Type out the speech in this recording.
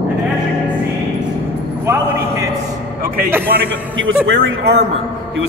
And as you can see, quality hits. Okay, you want to go, he was wearing armor. He was